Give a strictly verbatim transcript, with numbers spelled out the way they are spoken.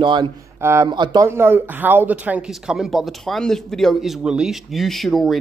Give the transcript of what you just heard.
Um, I don't know how the tank is coming. By the time this video is released, you should already